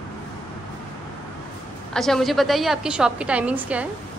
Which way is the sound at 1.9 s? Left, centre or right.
Centre.